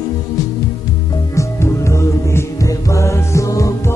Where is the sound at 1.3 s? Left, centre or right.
Left.